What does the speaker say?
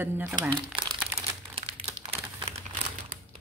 Nha các bạn.